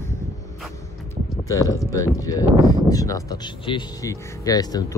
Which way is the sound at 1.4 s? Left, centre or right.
Centre.